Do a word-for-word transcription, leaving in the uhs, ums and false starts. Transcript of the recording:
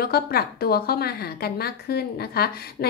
แล้วก็ปรับตัวเข้ามาหากันมากขึ้นนะคะใน